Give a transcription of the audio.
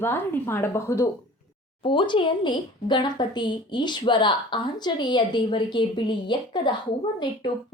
ನಿವಾರಣೆ ಮಾಡಬಹುದು. ಪೂಜೆಯಲ್ಲಿ ಗಣಪತಿ, ಈಶ್ವರ, ಆಂಜನೇಯ ದೇವರಿಗೆ ಬಿಳಿ ಎಕ್ಕದ ಹೂವನ್ನಿಟ್ಟು.